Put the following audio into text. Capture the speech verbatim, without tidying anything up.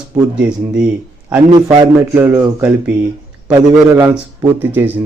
పూర్తి చేసింది. అన్ని ఫార్మాట్లలో కలిపి పదివేల రన్స్ పూర్తి చేసింది.